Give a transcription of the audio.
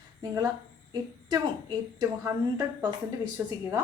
നിങ്ങൾ ഏറ്റവും ഏറ്റവും 100% വിശ്വസിക്കുക.